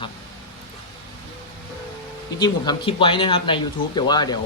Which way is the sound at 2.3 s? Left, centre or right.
Centre.